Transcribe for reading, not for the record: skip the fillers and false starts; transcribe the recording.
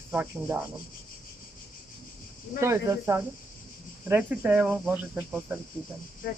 Svakim danom. To je za sada. Recite, evo, možete postaviti pitanje.